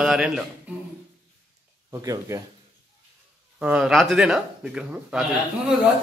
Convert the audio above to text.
16 ఏళ్ళు. Okay okay. రాతిదేనా విగ్రహం? రాతి. రాతి.